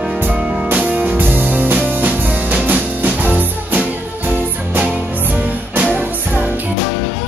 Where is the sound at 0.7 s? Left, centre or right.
Right.